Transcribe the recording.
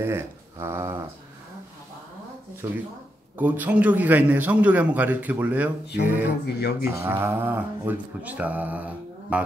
아, 저기 그 성조기가 있네요. 성조기 한번 가르쳐 볼래요? 예. 성조기 여기 있어요. 아, 어디 봅시다. 아,